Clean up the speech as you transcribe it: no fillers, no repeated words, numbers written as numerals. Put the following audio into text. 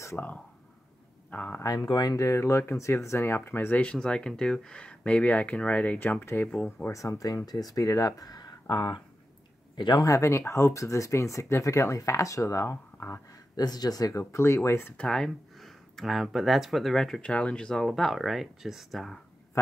Slow. I'm going to look and see if there's any optimizations I can do. Maybe I can write a jump table or something to speed it up. I don't have any hopes of this being significantly faster, though. This is just a complete waste of time. But that's what the Retrochallenge is all about, right? Just